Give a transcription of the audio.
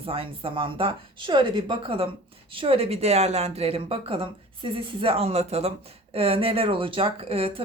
Aynı zamanda şöyle bir bakalım, şöyle bir değerlendirelim, bakalım sizi size anlatalım. Neler olacak?